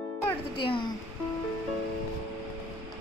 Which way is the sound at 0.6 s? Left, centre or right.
Left.